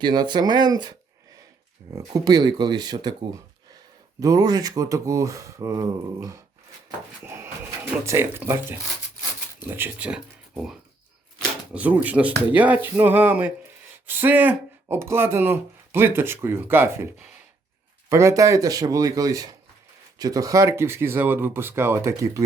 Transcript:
Кіноцемент. Купили колись отаку дорожечку, таку. Ну, це як, бачите, значить, це, о, зручно стоять ногами. Все обкладено плиточкою, кафель. Пам'ятаєте, що були колись, чи то Харківський завод випускав такі плитки.